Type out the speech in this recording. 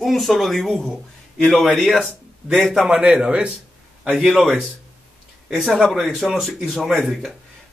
Un solo dibujo y lo verías de esta manera, ¿ves? Allí lo ves. Esa es la proyección isométrica.